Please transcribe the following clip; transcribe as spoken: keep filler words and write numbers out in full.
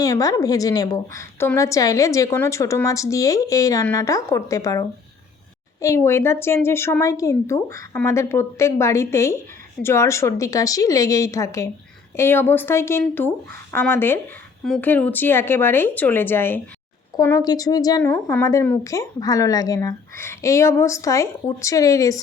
এবার ভেজে নেব। তোমরা চাইলে যে কোনো ছোটো মাছ দিয়েই এই রান্নাটা করতে পারো। এই ওয়েদার চেঞ্জের সময় কিন্তু আমাদের প্রত্যেক বাড়িতেই জ্বর, সর্দি, কাশি লেগেই থাকে। এই অবস্থায় কিন্তু আমাদের মুখে রুচি একেবারেই চলে যায়, কোনো কিছুই যেন আমাদের মুখে ভালো লাগে না। এই অবস্থায় উচ্ছের এই রেসিপি।